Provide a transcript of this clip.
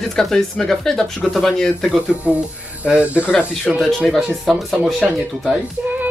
Dziecka to jest mega frajda przygotowanie tego typu dekoracji świątecznej, właśnie samo sianie tutaj.